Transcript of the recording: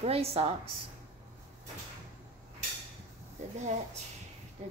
Gray socks. That.